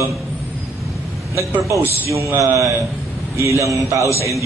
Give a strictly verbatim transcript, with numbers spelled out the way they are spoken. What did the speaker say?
Nag-propose yung uh, ilang tao sa N D.